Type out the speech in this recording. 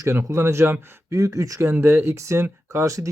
Üçgeni kullanacağım. Büyük üçgende x'in karşı